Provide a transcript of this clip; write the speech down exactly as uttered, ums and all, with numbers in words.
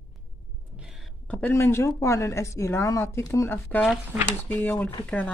قبل ما نجاوب على الأسئلة نعطيكم الأفكار الجزئية والفكرة.